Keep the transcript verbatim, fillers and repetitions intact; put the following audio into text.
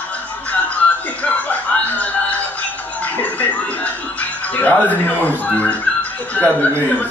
He has moves, dude. Look at the way he's.